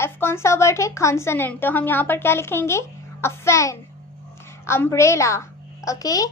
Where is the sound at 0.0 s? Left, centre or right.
Centre.